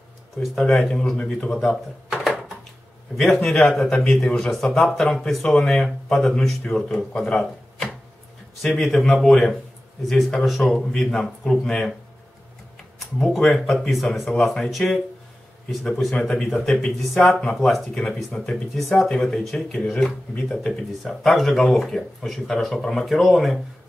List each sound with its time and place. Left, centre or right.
0.4 s speech: centre
1.1 s a man's voice: centre
1.5 s speech: centre
3.6 s a man's voice: centre
13.2 s a man's voice: centre
19.9 s a man's voice: centre
21.0 s speech: centre